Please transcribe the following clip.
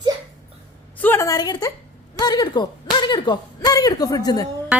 സുഖാണോ? നാരങ്ങ എടുത്ത്, നാരങ്ങ എടുക്കോ, നാരങ്ങ എടുക്കോ, നാരങ്ങ എടുക്കോ ഫ്രിഡ്ജിൽ നിന്ന്.